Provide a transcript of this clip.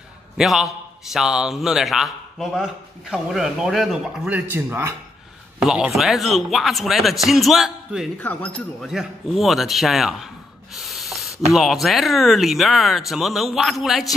你好，想弄点啥？老板，你看我这老宅子挖出来的金砖。老宅子挖出来的金砖。对，你看管值多少钱？我的天呀，老宅子里面怎么能挖出来金？